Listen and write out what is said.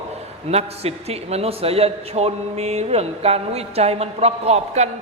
นักสิทธิมนุษยชนมีเรื่องการวิจัยมันประกอบกัน